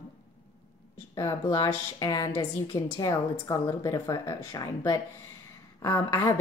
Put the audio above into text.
blush, and as you can tell, it's got a little bit of a shine, but I have